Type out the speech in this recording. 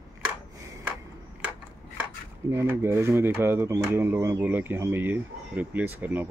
मैंने गैरेज में दिखाया था तो मुझे उन लोगों ने बोला कि हमें ये रिप्लेस करना।